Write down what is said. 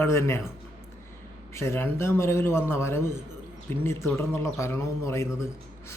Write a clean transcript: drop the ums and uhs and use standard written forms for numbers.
തന്നെയാണ്. പക്ഷേ രണ്ടാം വരവിൽ വന്ന വരവ് പിന്നെ തുടർന്നുള്ള ഭരണമെന്ന് പറയുന്നത്.